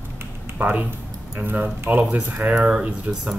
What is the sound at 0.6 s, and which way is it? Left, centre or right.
Speech, right.